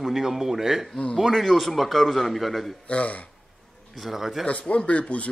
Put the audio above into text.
Moninga mbongo na ye, bongo nini osomba car oza na mikanda te? Ezalaka te. Kasi problème mpe epose.